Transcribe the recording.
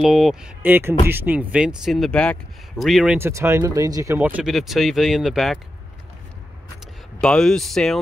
Floor, air conditioning vents in the back, rear entertainment means you can watch a bit of TV in the back. Bose sound.